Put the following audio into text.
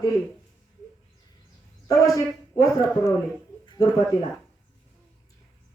दिली. तवशी वस्त्र पुरवले द्रौपदीला.